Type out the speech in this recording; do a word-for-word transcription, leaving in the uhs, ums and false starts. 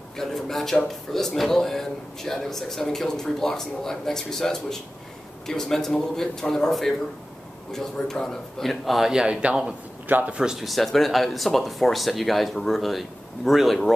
Got a different matchup for this middle, and she added, it was like seven kills and three blocks in the next three sets, which gave us momentum a little bit and turned it in our favor, which I was very proud of. But you know, uh, yeah, down with, dropped the first two sets, but uh, it's about the fourth set. You guys were really, really rolling.